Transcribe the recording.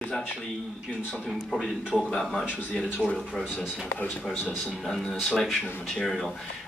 Is actually, something we probably didn't talk about much was the editorial process and the post process and the selection of material.